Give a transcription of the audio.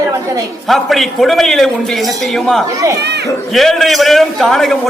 அப்படி கொடுமையிலே ஒன்று என்ன தெரியுமா? 7.5 வருடம் கானகம்.